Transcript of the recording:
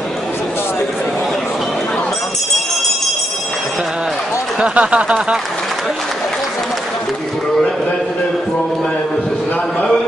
Looking for a representative from Mrs. Nan Bowen.